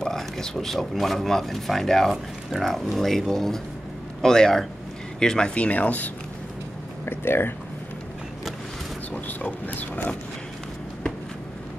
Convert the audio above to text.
I guess we'll just open one of them up and find out. They're not labeled. Oh, they are. Here's my females right there. So we'll just open this one up.